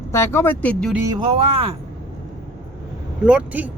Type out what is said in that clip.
แต่ก็ไปติดอยู่ดีเพราะว่า รถที่